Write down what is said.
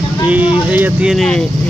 Y ella tiene